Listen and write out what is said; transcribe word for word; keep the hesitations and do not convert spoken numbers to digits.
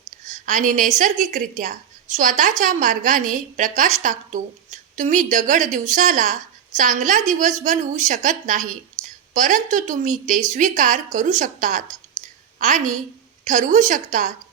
आणि नैसर्गिकरित्या स्वतःच्या मार्गाने प्रकाश टाकतो. तुम्ही दगड दिवसाला चांगला दिवस बनवू शकत नाही, परंतु तुम्ही ते स्वीकार करू शकतात आणि ठरवू शकतात.